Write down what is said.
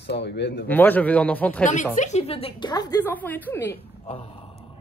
Ça, Ruben. Moi, je veux un enfant très vite, hein. Non, mais tu sais qu'il veut grave des enfants et tout, mais. Ah.